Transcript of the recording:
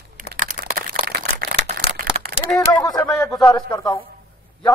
इन्हीं लोगों से मैं ये गुजारिश करता हूं।